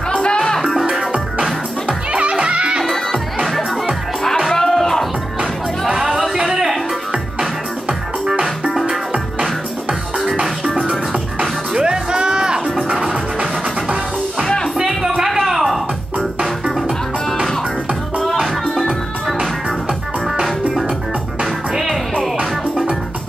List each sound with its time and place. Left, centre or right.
0.1 s music: left
0.6 s music: centre
1.9 s music: right
2.8 s music: centre
4.5 s music: centre
6.4 s music: centre
9.1 s music: right
11.7 s music: right
15.0 s a sound: centre
15.4 s music: centre